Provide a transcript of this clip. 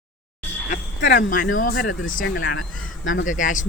അത്ര മനോഹര ദൃശ്യങ്ങളാണ് നമുക്ക്.